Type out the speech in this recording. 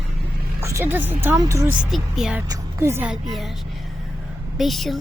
Kuşadası tam turistik bir yer. Çok güzel bir yer. 5 yıl.